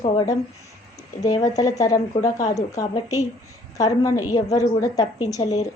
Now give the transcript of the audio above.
దేవతల తరం కూడా కాదు. కాబట్టి కర్మను ఎవ్వరు కూడా తప్పించలేరు.